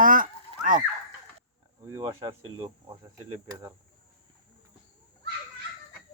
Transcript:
আও। ওই ওয়াশার ছিল, ওয়াশার ছিল ভেজাল।